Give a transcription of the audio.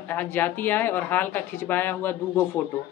जाति आय और हाल का खिंचवाया हुआ 2 गो फोटो।